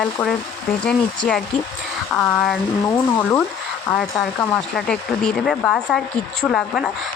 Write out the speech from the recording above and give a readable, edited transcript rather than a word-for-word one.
করে ভেজে নিচ্ছি আর কি। আর নুন, হলুদ আর তড়কা মশলাটা একটু দিয়ে দেবে, বাস, আর কিচ্ছু লাগবে না।